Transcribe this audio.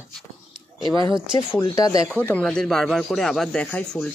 এবার হচ্ছে ফুলটা দেখো, তোমাদের বারবার করে আবার দেখাই ফুলটা।